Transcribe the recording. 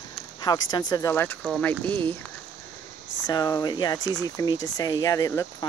how extensive the electrical might be. So yeah, it's easy for me to say, yeah, they look fine.